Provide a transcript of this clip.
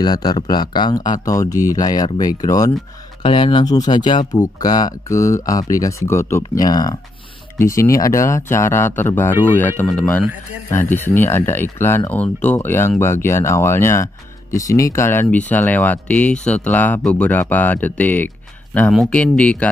Latar belakang atau di layar background, kalian langsung saja buka ke aplikasi GoTube-nya. Di sini adalah cara terbaru ya teman-teman. Nah, di sini ada iklan untuk yang bagian awalnya. Di sini kalian bisa lewati setelah beberapa detik. Nah, mungkin di